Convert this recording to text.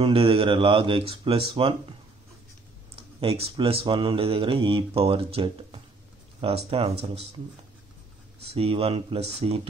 ఉండే దగ్గర log x plus 1, x plus 1 ఉండే దగ్గర ఈ పవర్ జెడ్ రాస్తే ఆన్సర్ వస్తుంది. C1 plus C2.